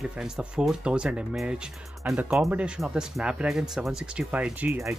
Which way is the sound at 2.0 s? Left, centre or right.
Right.